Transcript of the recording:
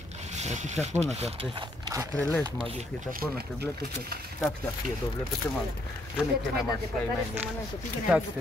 Γιατί τσακώνονται αυτές. Οι τρελές μάγκες και τσακώνονται, βλέπετε. Κοιτάξτε αυτή εδώ, βλέπετε μάγκες. Δεν έχει ένα μάτι καημένη. Κοιτάξτε.